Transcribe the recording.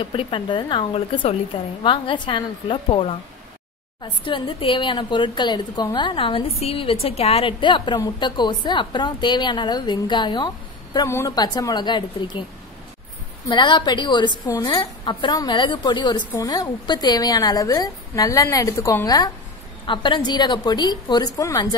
எப்படி பண்ணுறதுன்னு நான் உங்களுக்கு சொல்லித்தரேன். வாங்க சேனலுக்குள்ளே போகலாம். ஃபஸ்ட்டு வந்து தேவையான பொருட்கள் எடுத்துக்கோங்க. நான் வந்து சீவி வச்ச கேரட்டு, அப்புறம் முட்டைக்கோசு, அப்புறம் தேவையான அளவு வெங்காயம், அப்புறம் 3 பச்சை மிளகா எடுத்திருக்கேன். மிளகாய் பொடி ஒரு ஸ்பூனு, அப்புறம் மிளகு பொடி ஒரு ஸ்பூனு, உப்பு தேவையான அளவு, நல்லெண்ணெய் எடுத்துக்கோங்க, அப்புறம் ஜீரக பொடி ஒரு ஸ்பூன், மஞ்சள்.